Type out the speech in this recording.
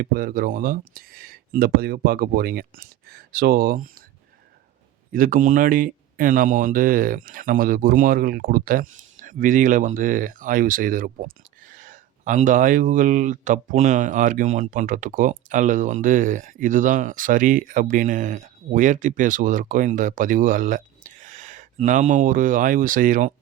அமைப்பில் இருக்கிறவங்க தான் இந்த பதிவை பார்க்க போகிறீங்க. ஸோ இதுக்கு முன்னாடி நாம் வந்து நமது குருமார்கள் கொடுத்த விதிகளை வந்து ஆய்வு செய்திருப்போம். அந்த ஆய்வுகள் தப்புன்னு ஆர்கியூமெண்ட் பண்ணுறதுக்கோ அல்லது வந்து இதுதான் சரி அப்படின்னு உயர்த்தி பேசுவதற்கோ இந்த பதிவு அல்ல. நாம் ஒரு ஆய்வு செய்கிறோம்.